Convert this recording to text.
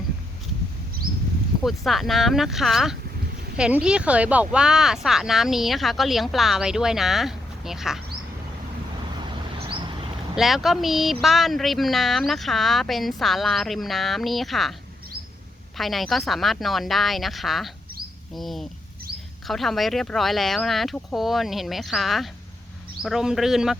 ขุดสระน้ำนะคะ เห็นพี่เขยบอกว่าสระน้ำนี้นะคะ ก็เลี้ยงปลาไว้ด้วยนะ นี่ค่ะ แล้วก็มีบ้านริมน้ำนะคะ เป็นศาลาริมน้ำนี่ค่ะ ภายในก็สามารถนอนได้นะคะ นี่ เขาทำไว้เรียบร้อยแล้วนะทุกคนเห็นไหมคะ ร่มรื่น